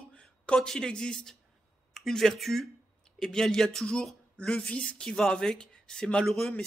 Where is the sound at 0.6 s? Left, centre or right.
Centre.